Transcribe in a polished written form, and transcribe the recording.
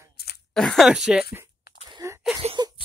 Oh shit.